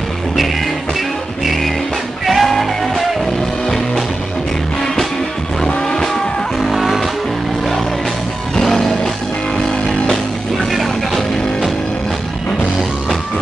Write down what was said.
Switch it up, fellas.